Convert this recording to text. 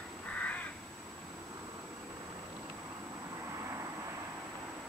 (no speech)